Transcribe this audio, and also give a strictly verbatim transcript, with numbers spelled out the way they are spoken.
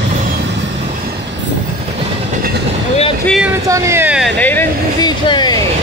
And we have two units on the end, eight engine Z train.